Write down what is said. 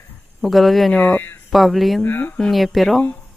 В голове у него павлин, не перо.